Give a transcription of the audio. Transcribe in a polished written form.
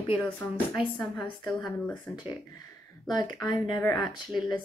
Beatles songs I somehow still haven't listened to. Like, I've never actually listened.